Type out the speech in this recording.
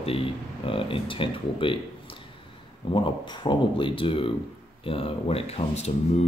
The intent will be. And what I'll probably do when it comes to